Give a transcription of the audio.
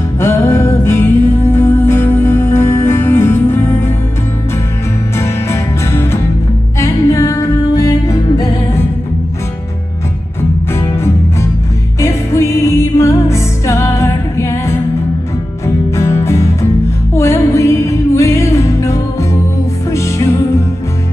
Of you. And now and then, if we must start again, well, we will know for sure.